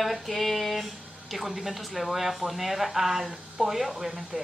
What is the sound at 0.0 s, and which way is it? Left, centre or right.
Speech, centre.